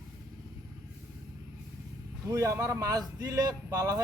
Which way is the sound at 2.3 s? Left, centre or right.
Right.